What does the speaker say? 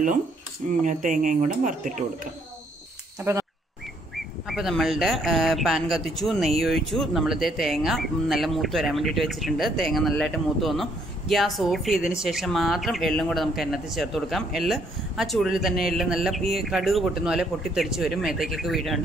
എള്ളും തേങ്ങയും കൂടെ വറുത്തിട്ട് കൊടുക്കാം. അപ്പോൾ നമ്മളുടെ പാൻ കത്തിച്ചു, നെയ്യ് ഒഴിച്ചു. നമ്മളിതേ തേങ്ങ നല്ല മൂത്ത് വരാൻ വേണ്ടിയിട്ട് വെച്ചിട്ടുണ്ട്. തേങ്ങ നല്ലതായിട്ട് മൂത്ത് വന്നു. ഗ്യാസ് ഓഫ് ചെയ്തതിന് ശേഷം മാത്രം എള്ളും കൂടെ നമുക്ക് അതിനകത്ത് ചേർത്ത് കൊടുക്കാം. എള്ള് ആ ചൂടിൽ തന്നെ എള്ള് നല്ല ഈ കടുക് പൊട്ടുന്ന പോലെ പൊട്ടിത്തെറിച്ച് വരും, മേത്തേക്കൊക്കെ വീഴാണ്ട്.